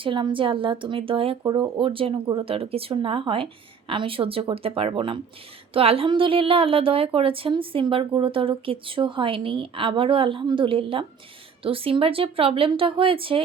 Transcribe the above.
ছিলাম যে আল্লাহ তুমি দয়া করো, ওর যেন গুরুতর কিছু না হয়, আমি সহ্য করতে পারবো না। তো আলহামদুলিল্লাহ আল্লাহ দয়া করেছেন, সিম্বার গুরুতর কিচ্ছু হয়নি, আবারও আলহামদুলিল্লাহ। তো সিম্বার যে প্রবলেমটা হয়েছে